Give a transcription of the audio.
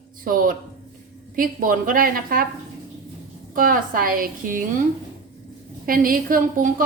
สด พริกป่นก็ได้นะครับ ก็ใส่ขิง แค่นี้เครื่องปรุงก็